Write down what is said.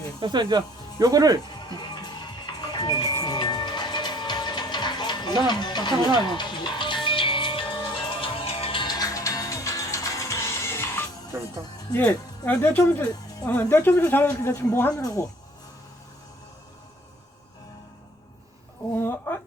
그래서 이제 요거를 잠깐만, 잠깐만. 좀 이따. 예, 아, 내가 좀 이따 전화할게. 내가 지금 뭐 하느라고. 아,